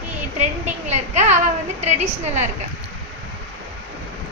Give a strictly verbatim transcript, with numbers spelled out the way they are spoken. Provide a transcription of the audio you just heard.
ட்ரெண்டிங்கில் இருக்கா, அவள் வந்து ட்ரெடிஷ்னலாக இருக்கா.